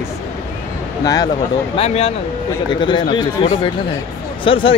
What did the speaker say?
नाही आला photo. Ma'am, या ना. एकत्र या ना प्लीज. फोटो भेटला नाही. Sir, sir.